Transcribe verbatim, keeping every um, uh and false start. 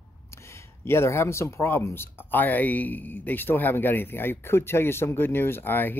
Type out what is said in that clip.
Yeah, they're having some problems. I they still haven't got anything. I could tell you some good news. I